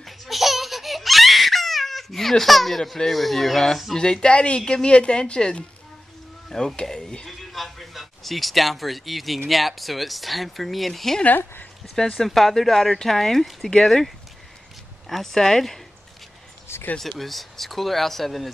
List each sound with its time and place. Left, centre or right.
0.0 s laughter: centre
3.1 s speech: centre
3.9 s speech: centre
7.2 s speech: centre
16.7 s a sound: left
17.0 s speech: centre